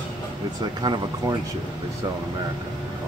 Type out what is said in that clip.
It's a kind of a corn chip they sell in America.